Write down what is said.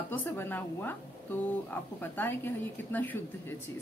हाथों से बना हुआ, तो आपको पता है कि ये कितना शुद्ध है चीज।